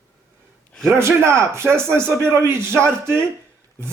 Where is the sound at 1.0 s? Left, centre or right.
Right.